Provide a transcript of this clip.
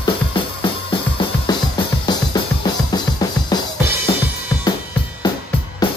(no speech)